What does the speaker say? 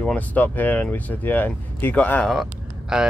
You want to stop here? And we said yeah, and he got out.